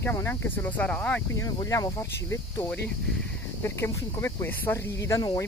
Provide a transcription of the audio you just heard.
Sappiamo neanche se lo sarà e quindi noi vogliamo farci vettori perché un film come questo arrivi da noi.